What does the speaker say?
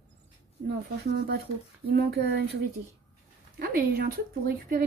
Non, franchement, pas trop. Il manque une soviétique. Ah, mais j'ai un truc pour récupérer.